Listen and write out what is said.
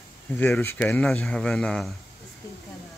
Věruška je nažhavená. Spinkaná.